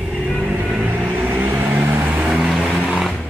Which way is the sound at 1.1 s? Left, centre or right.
Right.